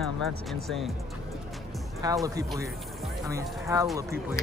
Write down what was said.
That's insane. Hella people here. I mean, hella people here.